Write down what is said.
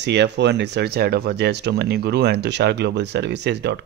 CFO and Research Head of Ajay Astro Money Guru and Tushar Global Services.